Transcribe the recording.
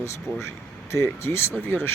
Божий. Ти дійсно віриш?